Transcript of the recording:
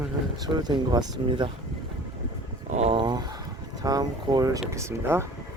소요된 것 같습니다. 다음 콜 잡겠습니다.